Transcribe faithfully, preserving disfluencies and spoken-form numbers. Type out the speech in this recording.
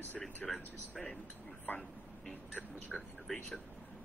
seventy rands you spend on funding technological innovation.